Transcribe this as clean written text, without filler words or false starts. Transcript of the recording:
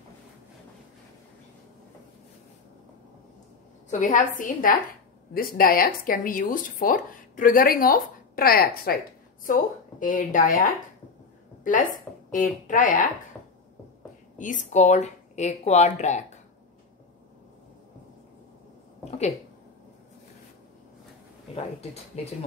So we have seen that this diacs can be used for triggering of triacs, right? So a diac plus a triac is called a quadrac. Okay, write it little more.